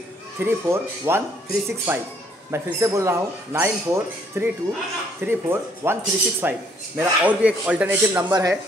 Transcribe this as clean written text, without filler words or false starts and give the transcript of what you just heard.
341365। मैं फिर से बोल रहा हूँ, 9432341365। मेरा और भी एक अल्टरनेटिव नंबर है।